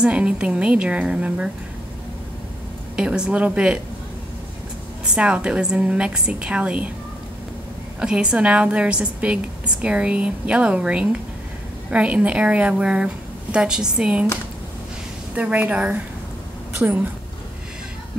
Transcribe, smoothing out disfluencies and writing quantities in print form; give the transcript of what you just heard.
Anything major, I remember. It was a little bit south. It was in Mexicali. Okay, so now there's this big, scary yellow ring right in the area where Dutch is seeing the radar plume.